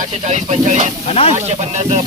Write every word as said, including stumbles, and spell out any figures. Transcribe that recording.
आठशे चाळीस, पंचेचाळीस, आठशे पन्नास.